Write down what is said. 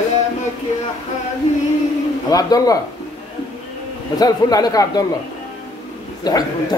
كلامك يا حبيبي. أبو عبد الله، مساء الفل عليك يا عبد الله.